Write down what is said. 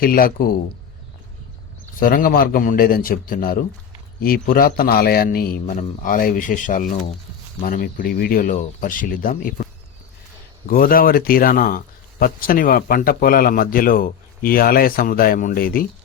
ఖిల్లాకు సొరంగ మార్గం ఉండేదని చెప్తున్నారు. ఈ పురాతన ఆలయాన్ని మనం ఆలయ విశేషాలను మనం ఇప్పుడు ఈ వీడియోలో పరిశీలిద్దాం. ఇప్పుడు గోదావరి తీరాన పచ్చని పంట పొలాల మధ్యలో ఈ ఆలయ సముదాయం ఉండేది.